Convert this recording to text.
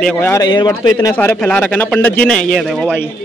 देखो यार एयरबड्स तो इतने सारे फैला रखे ना पंडित जी ने, ये देखो भाई।